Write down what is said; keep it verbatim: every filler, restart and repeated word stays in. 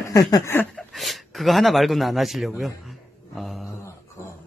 그거 하나 말고는 안 하시려고요? 아. 그거, 그거.